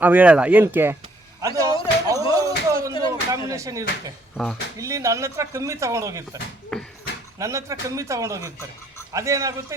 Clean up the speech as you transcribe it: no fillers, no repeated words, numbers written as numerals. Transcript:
ಅವು ಹೇಳಲ್ಲ ಏನಕ್ಕೆ? ಅದು ಅವ್ರ ಒಂದು ಕಾಂಬಿನೇಷನ್ ಇರುತ್ತೆ. ಇಲ್ಲಿ ನನ್ನ ಹತ್ರ ಕಮ್ಮಿ ತಗೊಂಡೋಗಿರ್ತಾರೆ, ನನ್ನ ಹತ್ರ ಕಮ್ಮಿ ತಗೊಂಡೋಗಿರ್ತಾರೆ. ಅದೇನಾಗುತ್ತೆ?